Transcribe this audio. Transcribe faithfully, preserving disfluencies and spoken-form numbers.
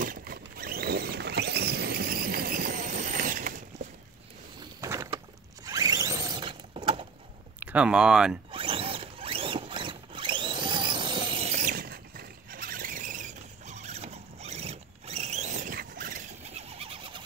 Come on.